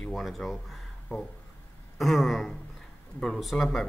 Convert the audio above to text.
1နဲ့ကျွန်တော်ဟိုဘယ်လို select မှတ်။